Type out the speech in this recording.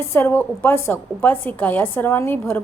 सर्व उपासक उपासिका या सर्वांनी भर.